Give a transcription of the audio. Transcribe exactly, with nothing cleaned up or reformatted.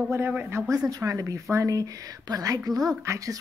Or whatever. And I wasn't trying to be funny, but like, look, I just